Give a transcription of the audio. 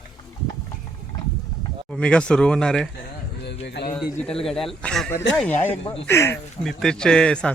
भूमिका सुरू होणार आहे. डिजिटल घड्याळ. नितेशचे.